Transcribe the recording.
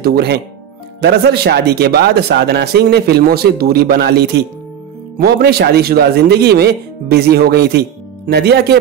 दूर हैं। दरअसल शादी के बाद साधना सिंह ने फिल्मों से दूरी बना ली थी। वो अपनी शादीशुदा जिंदगी में बिजी हो गई थी। नदिया के।